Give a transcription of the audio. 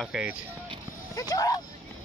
ଏଇଠି।